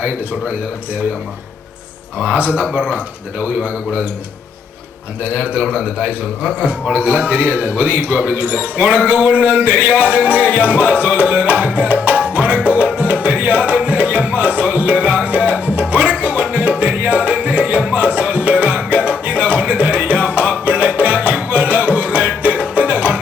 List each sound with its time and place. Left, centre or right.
2.2 s a man's voice: right
5.2 s a man's voice: right
12.1 s music: right